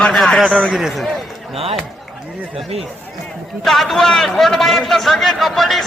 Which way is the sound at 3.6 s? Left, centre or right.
Centre.